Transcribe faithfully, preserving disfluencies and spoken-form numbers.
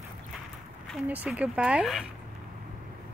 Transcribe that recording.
Can you say goodbye?